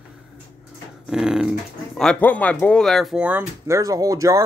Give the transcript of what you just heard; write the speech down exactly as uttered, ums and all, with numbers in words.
And I put my bowl there for them. There's a whole jar.